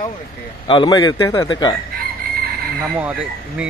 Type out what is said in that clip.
Ah, lemai ke teh tak teka. Nama adik ni.